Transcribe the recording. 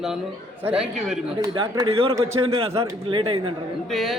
Thank you very much. అంటే ఈ doctorate ఇదివరకు వచ్చేది సార్, ఇప్పుడు లేట్ అయిందంటారు. అంటే.